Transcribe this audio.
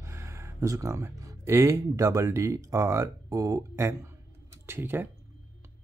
जुकाम है, ADDROM, ठीक है।